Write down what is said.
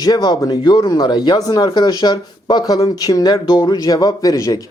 Cevabını yorumlara yazın arkadaşlar. Bakalım kimler doğru cevap verecek.